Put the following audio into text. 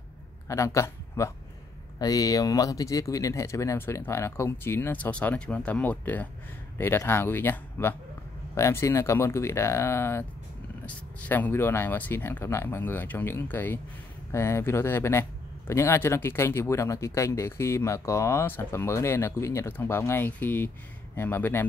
đang cần. Vâng. Thì mọi thông tin chi tiết quý vị liên hệ cho bên em số điện thoại là 0966 9581 để đặt hàng quý vị nhé. Vâng. Và em xin cảm ơn quý vị đã xem video này và xin hẹn gặp lại mọi người trong những cái video tiếp theo bên em. Và những ai chưa đăng ký kênh thì vui lòng đăng ký kênh để khi mà có sản phẩm mới lên là quý vị nhận được thông báo ngay khi mà bên em.